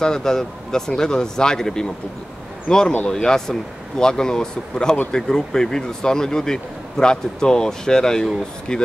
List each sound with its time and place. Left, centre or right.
0.0 s speech: centre